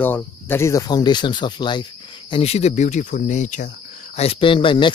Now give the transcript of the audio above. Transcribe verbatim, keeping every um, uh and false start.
All. That is the foundations of life. And you see the beautiful nature. I spend my max.